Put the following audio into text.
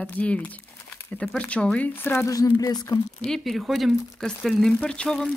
9. Это парчевый с радужным блеском. И переходим к остальным парчевым.